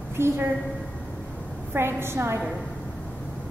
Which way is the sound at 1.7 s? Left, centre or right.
Right.